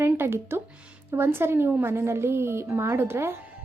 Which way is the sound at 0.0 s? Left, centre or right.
Right.